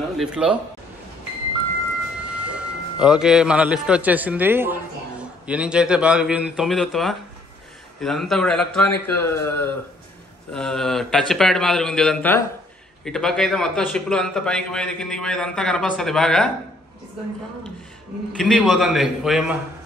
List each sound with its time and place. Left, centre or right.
0.2 s a man's voice: centre
2.3 s a man's voice: centre
18.4 s a man's voice: centre